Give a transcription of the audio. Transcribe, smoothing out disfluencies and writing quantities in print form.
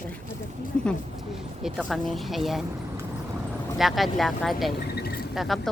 Dito kami, ayan. Lakad-lakad ay. Kakapto.